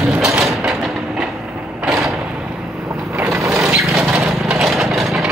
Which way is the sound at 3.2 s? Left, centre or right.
Right.